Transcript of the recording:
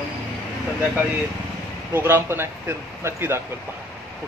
संध्याकाळी प्रोग्राम पण आहे, ते नक्की दाखवेल, पहा.